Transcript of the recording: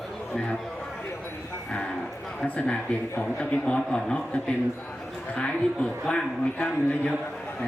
นะครับ ลักษณะเด่นของเจ้าบิ๊กบอสก่อนเนาะจะเป็นท้ายที่เปิดกว้างมีกล้ามเนื้อเยอะนะ